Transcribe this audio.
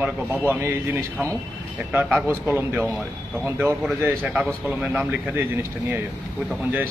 বাবু আমি এই জিনিস খামু, একটা কাগজ কলম দেওয়া আমার। তখন দেওয়ার পরে যে সে কাগজ কলমের নাম লিখে দিয়ে এই জিনিসটা নিয়ে ওই তখন যে।